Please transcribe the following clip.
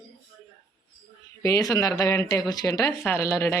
Base ಒಂದು ಅರ್ಧ ಗಂಟೆ ಕುಚ್ಕೊಂಡ್ರೆ ಸಾರೆಲ್ಲ ರೆಡಿ.